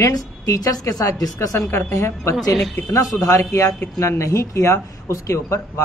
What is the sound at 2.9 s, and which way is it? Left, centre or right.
Speech, left.